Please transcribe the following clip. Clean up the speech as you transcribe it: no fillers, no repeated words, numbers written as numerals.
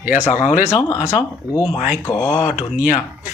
এয়া চাওক, আঙুলি চাওঁ, চাওঁ। অ' মাই গড, ধুনীয়া।